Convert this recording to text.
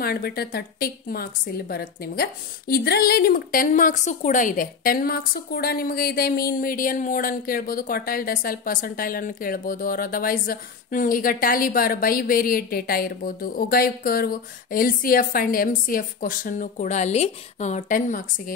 ಮಾಡಿಬಿಟ್ರೆ 30 ಮಾರ್ಕ್ಸ್ ಇಲ್ಲಿ ಬರುತ್ತೆ ನಿಮಗೆ. ಇದರಲ್ಲೇ ನಿಮಗೆ 10 ಮಾರ್ಕ್ಸು ಕೂಡ ಇದೆ. 10 ಮಾರ್ಕ್ಸು ಕೂಡ ನಿಮಗೆ ಇದೆ. ಮೀನ್, ಮೀಡಿಯನ್, ಮೋಡ್ ಅನ್ನು ಕೇಳ್ಬೋದು, ಕ್ವಾರ್ಟೈಲ್, ಡೆಸೈಲ್, ಪರ್ಸೆಂಟೈಲ್ ಅನ್ನು ಕೇಳ್ಬೋದು. ಆರ್ ಅದರ್ವೈಸ್ ಈಗ Tally bar, bivariate data ಇರ್ಬೋದು, ogive curve, LCF and MCF question ಕೂಡ ಅಲ್ಲಿ 10 ಮಾರ್ಕ್ಸಿಗೆ.